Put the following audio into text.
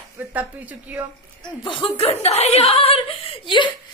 तब पी चुकी हो। बहुत गंदा है यार ये।